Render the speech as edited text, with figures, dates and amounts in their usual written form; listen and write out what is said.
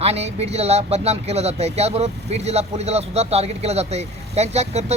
आणि बीड जिल्ह्याला बदनाम केलं जात आहे. त्याचबरोबर बीड जिल्हा पोलीस दलासुद्धा टार्गेट केलं जातं आहे. त्यांच्या कर्तव्य.